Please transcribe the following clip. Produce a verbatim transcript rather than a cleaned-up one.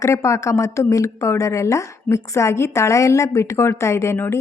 ಸಕ್ಕರೆ ಪಾಕ ಮತ್ತು ಮಿಲ್ಕ್ ಪೌಡರ್ ಎಲ್ಲ ಮಿಕ್ಸ್ ಆಗಿ ತಳ ಎಲ್ಲ ಬಿಟ್ಕೊಳ್ತಾ ಇದೆ ನೋಡಿ.